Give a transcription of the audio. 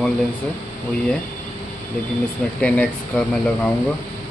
Lens है वही है, लेकिन इसमें 10x का मैं लगाऊंगा।